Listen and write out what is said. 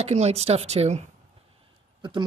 And white stuff too. But the